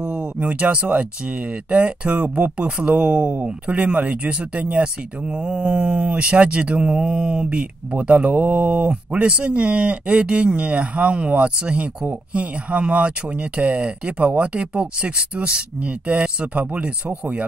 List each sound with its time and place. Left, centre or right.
0.0 s a sound: right
0.4 s speech: right
8.8 s speech: right